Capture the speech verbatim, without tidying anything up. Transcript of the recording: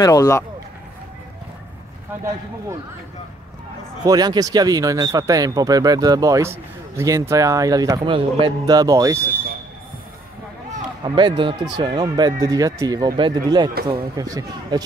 Merolla. Fuori anche Schiavino nel frattempo per Bad Boys. Rientra in vita come Bad Boys. Ma bed, attenzione, non bed di cattivo, bed di letto, perché sì.